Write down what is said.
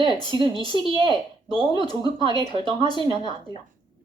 지금 이 시기에 너무 조급하게 결정하시면 안 돼요.